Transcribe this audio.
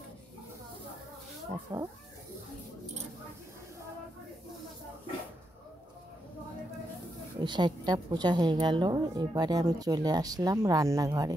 দেখো ওই সাইডটা পোছা হয়ে গেল। এবারে আমি চলে আসলাম রান্নাঘরে।